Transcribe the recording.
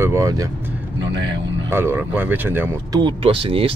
Voglia. Non è un... Allora, qua invece andiamo tutto a sinistra.